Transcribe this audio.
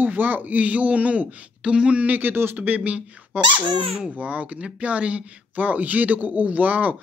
वाह, यो नो, तो मुन्ने के दोस्त बेबी। वाह, ओ नो, वाह कितने प्यारे हैं। वाह ये देखो, ओ वाह।